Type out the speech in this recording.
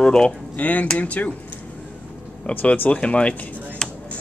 Brutal. And game 2. That's what it's looking like.